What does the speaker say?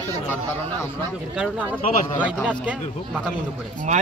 এর কারণে আমরা 10 দিন আজকে মাথা মুন্ডু করেছি।